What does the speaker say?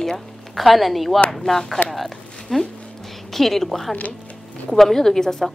Kananiye iwabo ni akarara. Kirirwa hano kuva mu gitondo kugeza saa.